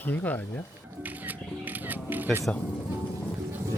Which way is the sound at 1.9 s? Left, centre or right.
Right.